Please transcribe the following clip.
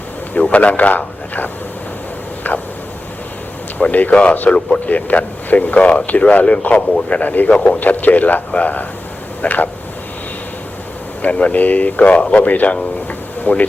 อยู่พระนั่งเกล้านะครับ ครับ วันนี้ก็สรุปบทเรียนกัน ซึ่งก็คิดว่าเรื่องข้อมูลขณะนี้ก็คงชัดเจนละว่า นะครับ งั้นวันนี้ก็มีทาง มูลนิ